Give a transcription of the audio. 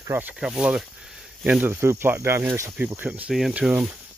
Across a couple other ends of the food plot down here so people couldn't see into them.